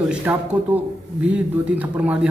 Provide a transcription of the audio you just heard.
और स्टाफ को तो भी 2-3 थप्पड़ मार दिया।